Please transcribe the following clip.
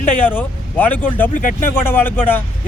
అయ్యారో వాళ్ళకి కూడా డబ్బులు కట్టినా కూడా వాళ్ళకి కూడా.